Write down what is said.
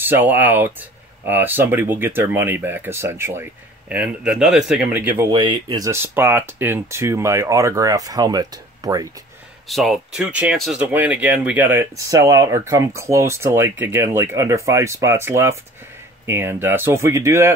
Sell out, somebody will get their money back, essentially. And another thing I'm going to give away is a spot into my autograph helmet break. So two chances to win. Again, we got to sell out or come close to, like, again, like under 5 spots left. And so if we could do that,